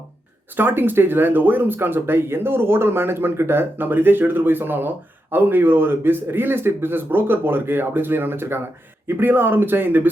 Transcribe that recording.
Starting ஸ்டேஜில் இந்த OYO rooms கான்செப்டை எந்த ஒரு ஹோட்டல் மேனேஜ்மெண்ட் கிட்ட நம்ம ரிதேஷ் எடுத்துகிட்டு போய் சொன்னாலும் அவங்க இவர் ஒரு real estate business broker போல இருக்கு அப்படின்னு சொல்லி நினைச்சிருக்காங்க. இப்படியெல்லாம் ஆரம்பிச்ச இந்த.